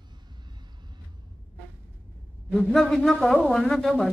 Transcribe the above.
Business business करो, वरना क्या भाई।